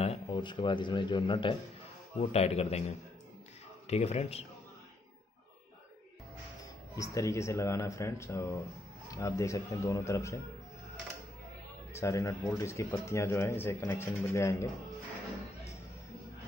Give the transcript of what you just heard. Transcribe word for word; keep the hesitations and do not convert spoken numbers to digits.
है और उसके बाद इसमें जो नट है वो टाइट कर देंगे। ठीक है फ्रेंड्स, इस तरीके से लगाना है फ्रेंड्स। और आप देख सकते हैं दोनों तरफ से सारे नट बोल्ट, इसकी पत्तियां जो है इसे कनेक्शन में ले आएंगे।